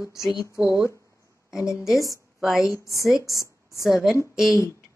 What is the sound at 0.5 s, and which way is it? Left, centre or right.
Speech, left.